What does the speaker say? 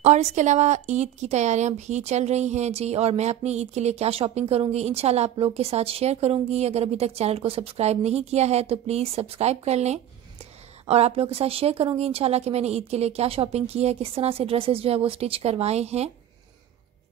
और इसके अलावा ईद की तैयारियां भी चल रही हैं जी, और मैं अपनी ईद के लिए क्या शॉपिंग करूंगी इंशाल्लाह आप लोग के साथ शेयर करूंगी। अगर अभी तक चैनल को सब्सक्राइब नहीं किया है तो प्लीज़ सब्सक्राइब कर लें और आप लोगों के साथ शेयर करूंगी इंशाल्लाह कि मैंने ईद के लिए क्या शॉपिंग की है, किस तरह से ड्रेसेस जो है वो स्टिच करवाए हैं।